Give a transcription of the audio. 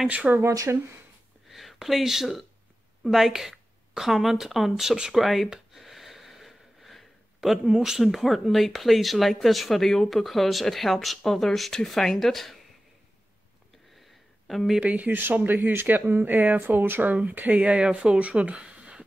Thanks for watching. Please like, comment and subscribe. But most importantly, please like this video because it helps others to find it. And maybe somebody who's getting AFOs or KAFOs would